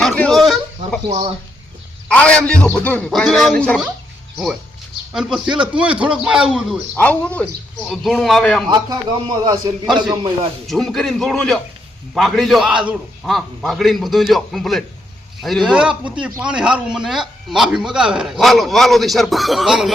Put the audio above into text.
હરખું આવે? હરખું આવે. આવે એમ લીધું બધું. બધું આવું હોય. અને પછી છેલ્લે તુંય થોડોક માં આવવું જોઈએ. આવું હતું ને. ધોણું આવે આમ. આખા ગામમાં જાશે ને બીજા ગામમાં જાશે. ઝૂમ કરીને દોડું લ્યો, ભાગડી લ્યો. આ જોડું. હા, ભાગડીને બધું લ્યો કમ્પ્લીટ. એ પોતી પાણી હારું મને માફી મગાવે રે. વાલો વાલો થી સરપંચ. વાલો.